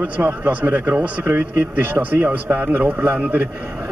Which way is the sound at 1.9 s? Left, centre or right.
Right.